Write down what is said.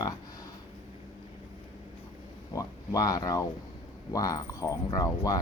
ว่าเรา ว่าของเรา ว่า